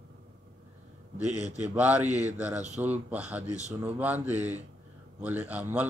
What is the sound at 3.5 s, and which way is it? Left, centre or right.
Speech, right.